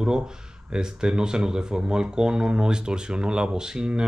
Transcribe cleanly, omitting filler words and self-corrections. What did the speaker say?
No se nos deformó el cono, no distorsionó la bocina.